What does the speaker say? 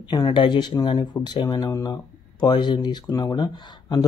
ఏమైనా డైజెషన్ కానీ ఫుడ్స్ ఏమైనా ఉన్నా, పాయిజన్ తీసుకున్నా కూడా అందులో.